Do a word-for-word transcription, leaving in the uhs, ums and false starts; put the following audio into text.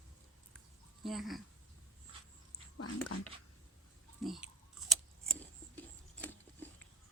นี่นะคะ วางก่อน นี่